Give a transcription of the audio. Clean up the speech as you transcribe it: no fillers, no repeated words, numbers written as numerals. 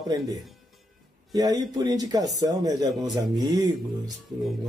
Aprender. E aí, por indicação, né, de alguns amigos, por algum